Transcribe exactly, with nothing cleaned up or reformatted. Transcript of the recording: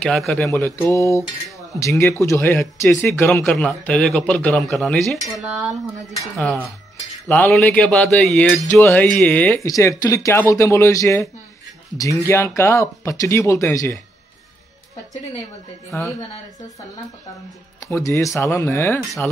क्या कर रहे हैं बोले तो झींगे को जो है अच्छे से गर्म करना, तवे के ऊपर गर्म करना, नहीं जी? वो लाल होना जी। हाँ, लाल होने के बाद ये जो है ये इसे एक्चुअली क्या बोलते हैं बोलो इसे? झींगिया का पचड़ी बोलते हैं इसे। पचड़ी नहीं बोलते जी, हाँ। नहीं बना रहे सो सलना पका रहा हूँ जी। वो जी सालन है, सालन।